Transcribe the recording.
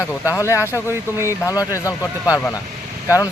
তাহলে আশা করি তুমি ভালো একটা রেজাল্ট করতে পারবে না। কারণ